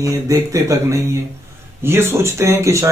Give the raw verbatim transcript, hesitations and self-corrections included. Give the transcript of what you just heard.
है, देखते तक नहीं है। ये सोचते हैं कि शायद।